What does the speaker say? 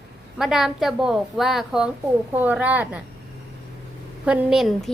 มาดามจะบอกว่าของปู่โคราชน่ะ เพิ่นเน้นที่